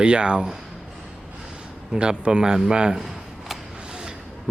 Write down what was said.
ยาว นะครับประมาณว่า